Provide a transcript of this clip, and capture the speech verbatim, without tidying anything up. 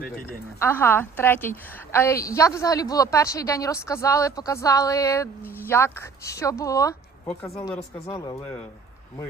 Третій день. Ага, третій. А як взагалі було перший день? Розказали, показали, як що було? Показали, розказали, але ми.